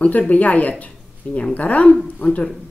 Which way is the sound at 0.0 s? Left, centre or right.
Left.